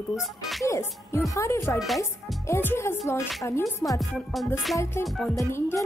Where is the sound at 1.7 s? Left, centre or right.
Centre.